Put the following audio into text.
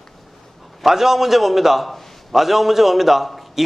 마지막 문제 봅니다. 마지막 문제 봅니다.